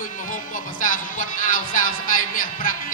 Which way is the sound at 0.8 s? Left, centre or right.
Left.